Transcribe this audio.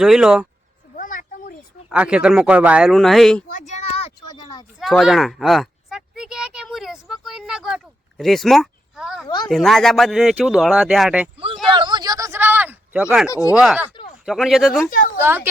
જોઈ લો, આ ખેતરમાં કોઈ વાયેલું નહીં. 6 જણા, હા. શક્તિ કે હું રેસમાં કોઈ ના ગોઠું. રેસમાં તે ના જા બાદ ચેવું દોડા ત્યાં હાટે. હું દોડમો જ્યો તો શ્રાવણ. ચોકણ ઓવા ચોકણ જતો તું.